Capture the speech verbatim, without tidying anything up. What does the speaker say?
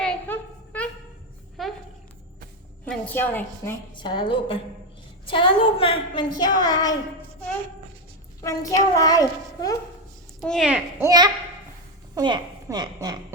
มันเคี้ยวอะไรไหนสารรูปมา สารรูปมา มันเคี้ยวอะไร มันเคี้ยวอะไร เนี่ยเนี่ย เนี่ยเนี่ยเนี่ย